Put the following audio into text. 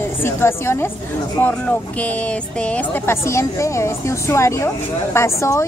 Situaciones por lo que este paciente, este usuario pasó.